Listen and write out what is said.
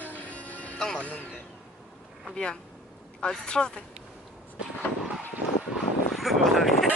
딱 맞는데. 아, 미안. 아, 틀어도 돼.